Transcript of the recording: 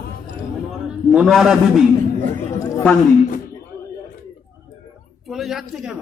Monowara Bibi Mandi.